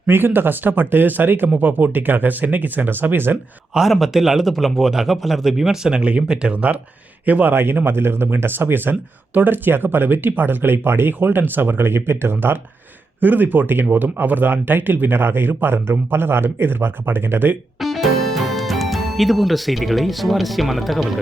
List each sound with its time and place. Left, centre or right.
0.1 s speech: right
3.9 s speech: centre
6.5 s speech: right
7.5 s speech: right
13.1 s speech: right
17.7 s speech: centre